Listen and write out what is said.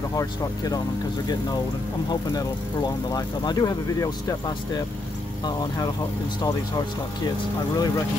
A Hardstart kit on them because they're getting old, and I'm hoping that'll prolong the life of them. I do have a video step-by-step on how to install these Hardstart kits. I really recommend.